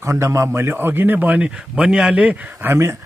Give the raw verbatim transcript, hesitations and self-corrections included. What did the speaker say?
खण्डमा मैले अघि नै भनि भनिहालेँ हामी।